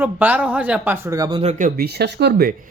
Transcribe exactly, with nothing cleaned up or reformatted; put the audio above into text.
বারো হাজার পাঁচশো টাকা। বন্ধুরা, কেউ বিশ্বাস করবে?